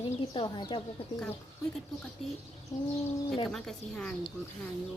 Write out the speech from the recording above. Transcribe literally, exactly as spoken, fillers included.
ยังติดต่อหาเจ้าปกติ ก็ บ่ คุยกันปกติ โอ้ แต่ก็มันก็สิห่างห่างอยู่